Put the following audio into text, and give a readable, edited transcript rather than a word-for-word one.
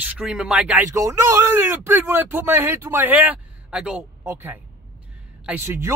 Screaming, my guys go, no, that ain't a beard when I put my hand through my hair. I go, okay. I said, you're